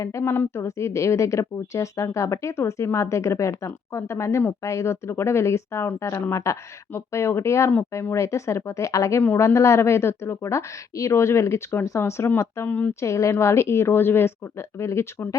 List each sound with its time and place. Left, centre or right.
0.0 s a woman's voice: left
0.3 s a woman's voice: left
12.6 s speech: left
12.9 s a woman's voice: left